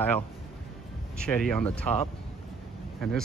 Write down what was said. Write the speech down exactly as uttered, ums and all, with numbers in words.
Chedi on the top, and this